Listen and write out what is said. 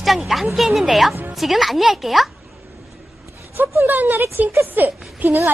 정이가 함께했는데요. 지금 안내할게요. 소풍 가는 날의 징크스! 비는.